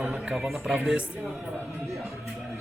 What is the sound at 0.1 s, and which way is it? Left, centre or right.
Music, centre.